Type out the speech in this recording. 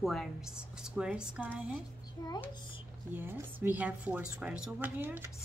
Squares. Squares कहाँ हैं? Yes, we have 4 squares over here.